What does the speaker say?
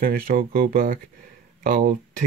Finished, I'll go back, I'll take